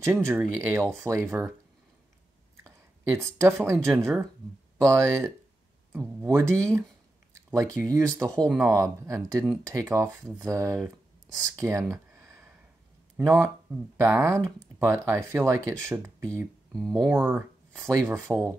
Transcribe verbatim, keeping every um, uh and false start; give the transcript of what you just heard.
Gingery ale flavor. It's definitely ginger, but woody, like you used the whole knob and didn't take off the skin. Not bad, but I feel like it should be more flavorful.